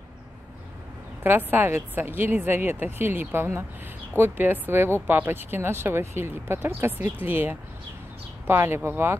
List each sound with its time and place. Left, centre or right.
1.2 s speech: right